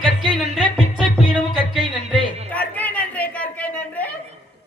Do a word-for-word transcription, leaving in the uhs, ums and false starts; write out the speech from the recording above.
கற்கை நன்றே, பிச்சை பீனமும் கற்கை நன்றே. கற்கை நன்றே, கற்கை நன்றே.